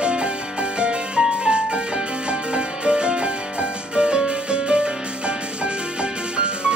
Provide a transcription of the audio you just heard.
(no speech)